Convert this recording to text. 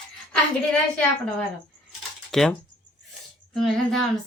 આગળ રહેશે આપણો વારો. કેમ? તમને રંધાવાનું.